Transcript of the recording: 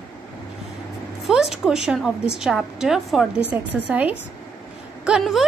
First question of this chapter for this exercise. Convert